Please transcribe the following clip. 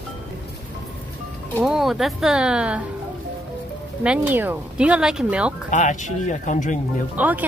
Oh, that's the menu. Do you like milk? Actually, I can't drink milk. Oh,